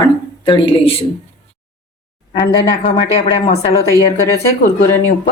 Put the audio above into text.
તળી લઈશું. અંદર નાખવા માટે આપણે આ મસાલો તૈયાર કર્યો છે કુરકુરેની ઉપર.